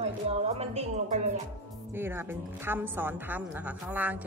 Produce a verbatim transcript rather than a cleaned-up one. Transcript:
น่อยเดียวแล้วมันดิ่งลงไปเลยอะ นี่นะคะเป็นถ้ำซ้อนถ้ำนะคะ ข้างล่างจะ